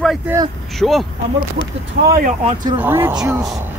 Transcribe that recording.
Right there? Sure. I'm going to put the tire onto the rear juice.